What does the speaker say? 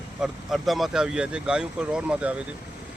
અડધા માથે આવી ગયા છે, ગાયો પર રોડ માથે આવે છે.